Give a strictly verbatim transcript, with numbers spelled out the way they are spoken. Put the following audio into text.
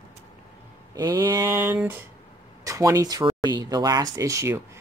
And twenty-three, the last issue.